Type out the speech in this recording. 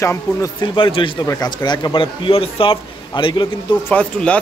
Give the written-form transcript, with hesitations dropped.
সম্পূর্ণ সিলভার জরি সুতোর উপরে কাজ করে, একেবারে পিওর সফট। আর এগুলো কিন্তু first to last.